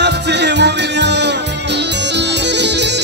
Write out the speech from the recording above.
Te volim ja.